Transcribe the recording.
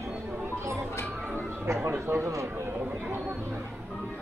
허리 서서.